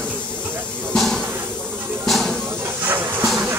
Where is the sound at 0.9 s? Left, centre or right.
Centre.